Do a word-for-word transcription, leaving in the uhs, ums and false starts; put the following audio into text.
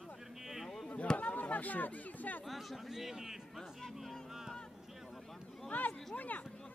Ай, Муня!